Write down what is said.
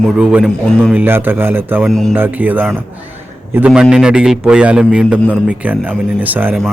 മുഴുവനും ഒന്നുമില്ലാത്ത കാലത്ത് അവൻ ഉണ്ടാക്കിയതാണ്. ഇത് മണ്ണിനടിയിൽ പോയാലും വീണ്ടും നിർമ്മിക്കാൻ അവന് നിസ്സാരമാണ്.